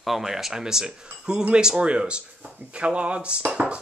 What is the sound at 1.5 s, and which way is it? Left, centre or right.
Dishes, centre.